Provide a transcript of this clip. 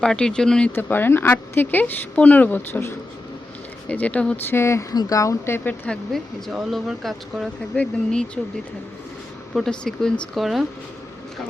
পার্টির জন্য নিতে পারেন, 8 থেকে 15 বছর। এই যেটা হচ্ছে গাউন টাইপের থাকবে, এই যে অল ওভার কাজ করা থাকবে, একদম নিচ অবধি থাকবে, পুরোটা সিকোয়েন্স করা।